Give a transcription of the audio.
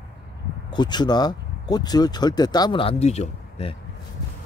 고추나 꽃을 절대 따면 안 되죠. 네.